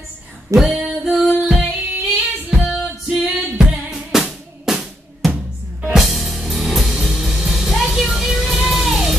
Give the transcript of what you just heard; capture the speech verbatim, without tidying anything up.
Where the ladies love to dance. Thank you, Erie!